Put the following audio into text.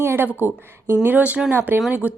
ఏడవకు. ఇన్ని రోజులు నా ప్రేమని.